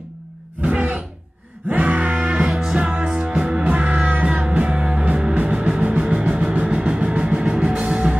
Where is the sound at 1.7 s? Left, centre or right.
Right.